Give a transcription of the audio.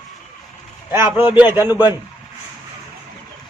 એ આપણે તો 2000 નું બંધ.